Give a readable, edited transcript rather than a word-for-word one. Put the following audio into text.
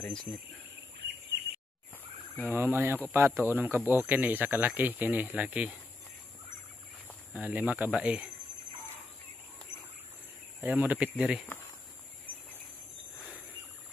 Arrange net. So, man ako pato unom ka buok kini, isa ka laki kini laki. Lima ka bae. Ayaw mo dapit diri.